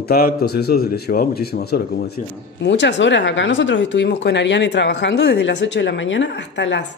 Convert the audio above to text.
Contactos, eso se les llevaba muchísimas horas, como decía, ¿no? Muchas horas. Acá nosotros estuvimos con Ariane trabajando desde las 8 de la mañana hasta las